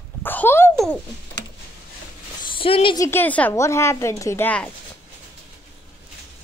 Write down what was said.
Cold! Soon as you get inside, what happened to that?